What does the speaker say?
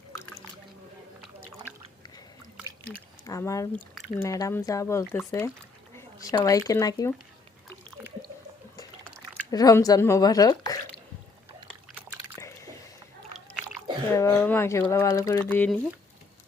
আমার ম্যাডাম যা বলতেছে সবাইকে নাকি রমজান মোবারক। এবার মাংসগুলো ভালো করে দিয়ে নিই।